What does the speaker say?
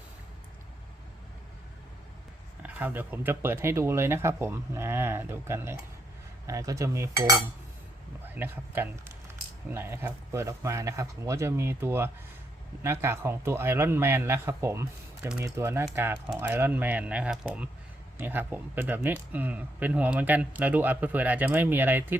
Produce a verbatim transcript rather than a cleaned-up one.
ครับเดี๋ยวผมจะเปิดให้ดูเลยนะครับผมนะดูกันเลย อ่าก็จะมีโฟม ไว้นะครับกัน ไหนนะครับ เปิดออกมานะครับ ผมก็จะมีตัว หน้ากากของตัวไอรอนแมนแล้วครับผมจะมีตัวหน้ากากของไอรอนแมนนะครับผม นี่ครับผมเป็นแบบนี้อืมเป็นหัวเหมือนกัน เราดูอาจเปิดอาจจะไม่มีอะไรที่